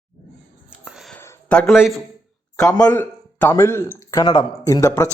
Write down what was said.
தக் லைஃப், கமல், தமிழ், கன்னடம் இந்த பிரச்சனை.